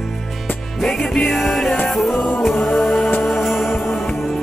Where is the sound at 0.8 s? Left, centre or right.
Centre.